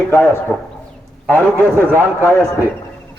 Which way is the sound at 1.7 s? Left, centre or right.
Right.